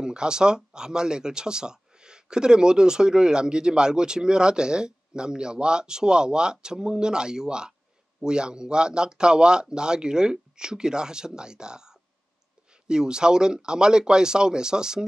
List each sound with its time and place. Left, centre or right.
0.0 s speech: centre